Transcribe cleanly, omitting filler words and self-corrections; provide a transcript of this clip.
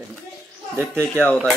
देखते हैं क्या होता है।